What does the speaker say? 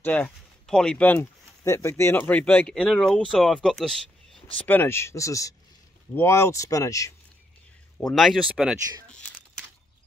Poly bin, that big there, not very big. And in it also I've got this spinach. This is wild spinach or native spinach.